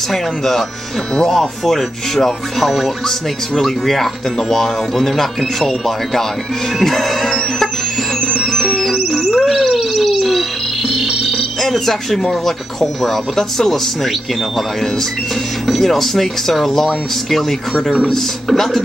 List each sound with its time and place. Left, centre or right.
0.1 s speech: centre
1.6 s speech: centre
8.2 s music: centre
15.6 s speech: centre